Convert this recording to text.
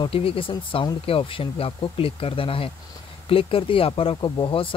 Notification sound के option पे आपको क्लिक कर देना है। क्लिक करते ही यहाँ पर आपको बहुत